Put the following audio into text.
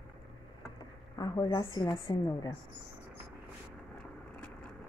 Arroz assim na cenoura.